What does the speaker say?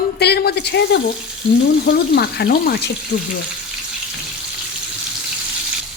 তেলের মধ্যে ছেড়ে দেবো নুন হলুদ মাখানো মাছের টুকরো।